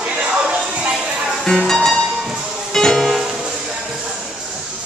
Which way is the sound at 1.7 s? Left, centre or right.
Centre.